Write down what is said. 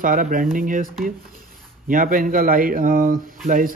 सारा ब्रांडिंग है इसकी। यहाँ पे इनका लाइसेंस।